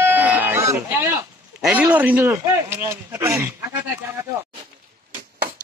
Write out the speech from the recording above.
Nah, itu. Ini lur, ini lur.